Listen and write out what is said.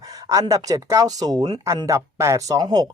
อันดับ 790 อันดับ 826